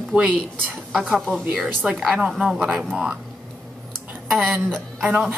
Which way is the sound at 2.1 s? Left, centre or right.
Centre.